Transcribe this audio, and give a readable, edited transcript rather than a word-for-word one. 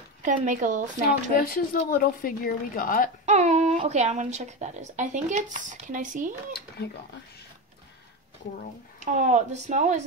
Gonna make a little snack tray. So this is the little figure we got. Oh, okay, I'm gonna check if that is. I think it's, can I see? Oh my gosh. Girl. Oh, the smell is.